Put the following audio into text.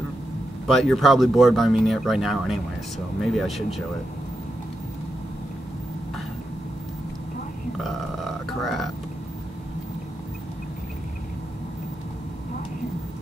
But you're probably bored by me right now anyway, so maybe I should show it. Crap.